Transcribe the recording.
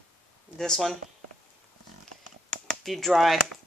This one, if you dry.